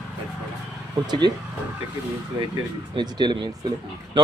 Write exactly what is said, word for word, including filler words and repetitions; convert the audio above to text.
ഉച്ചയ്ക്ക് ഉച്ചയ്ക്ക് meals, vegetarian meals. Vegetarian meals അല്ലേ?